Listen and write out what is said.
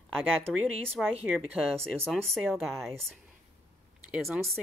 I got 3 of these right here because it's on sale, guys. It's on sale.